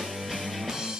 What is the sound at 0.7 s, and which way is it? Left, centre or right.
Music, centre.